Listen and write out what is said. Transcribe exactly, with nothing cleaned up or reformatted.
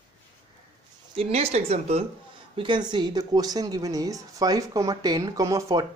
In next example, we can see the question given is five comma ten comma forty.